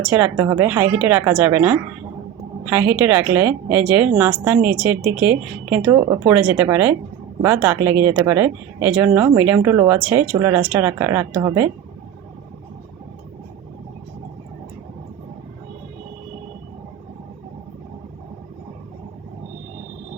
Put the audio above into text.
রাখতে হবে, হাই হিটে রাখা যাবে না। হাই হিটে রাখলে এই যে নাস্তার নিচের দিকে কিন্তু পড়ে যেতে পারে বা দাগ লেগে যেতে পারে। এজন্য medium to low আছে চুলার আঁচটা রাখতে হবে।